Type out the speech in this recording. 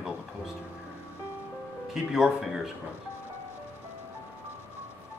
The poster. Keep your fingers crossed.